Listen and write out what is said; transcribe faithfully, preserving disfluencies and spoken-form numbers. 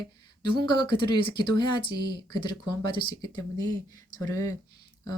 누군가가 그들을 위해서 기도해야지 그들을 구원받을 수 있기 때문에 저를.